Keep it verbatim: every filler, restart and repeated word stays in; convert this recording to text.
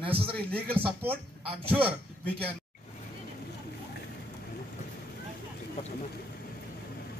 Necessary legal support, I'm sure we can.